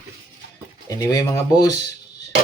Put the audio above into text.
Anyway mga boss,